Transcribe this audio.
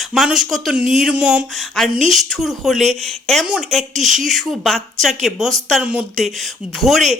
মানুষ কত নির্মম আর নিষ্ঠুর হলে এমন একটি শিশু বাচ্চাকে বস্তার মধ্যে ভরে।